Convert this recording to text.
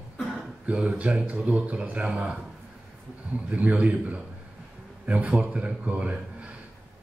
Vi ho già introdotto la trama del mio libro, è un forte rancore.